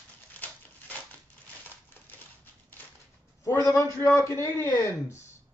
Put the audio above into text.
For the Montreal Canadiens,